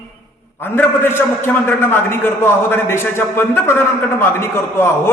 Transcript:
आंध्र प्रदेशच्या मुख्यमंत्र्यांना मागणी करतो आहोत आणि देशाच्या पंतप्रधानांकडे मागणी करतो आहोत.